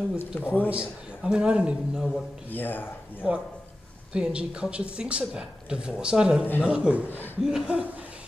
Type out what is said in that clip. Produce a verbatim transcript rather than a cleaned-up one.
With divorce. Oh, yeah, yeah. I mean, I don't even know what yeah, yeah. what P N G culture thinks about divorce. I don't know, you know.